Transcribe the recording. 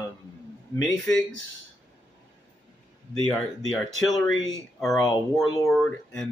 minifigs. The artillery are all Warlord, and